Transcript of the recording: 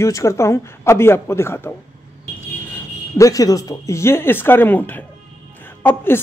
Use करता हूं, अभी आपको दिखाता हूं। देखिए दोस्तों, ये इसका रिमोट है। अब इस